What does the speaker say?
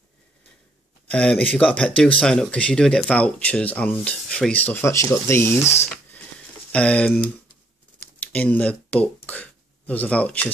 If you've got a pet, do sign up because you do get vouchers and free stuff. I've actually got these in the book. There was a voucher.